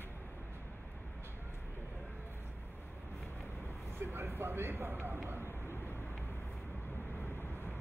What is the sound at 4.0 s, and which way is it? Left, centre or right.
Speech, right.